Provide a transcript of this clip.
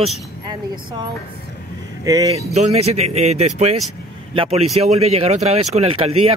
And the assaults. 2 meses después, la policía vuelve a llegar otra vez con la alcaldía.